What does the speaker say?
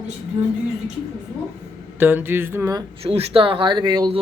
Şu döndü yüzlü kim o? Döndü yüzlü mü? Şu uçta Hayri Bey oldu.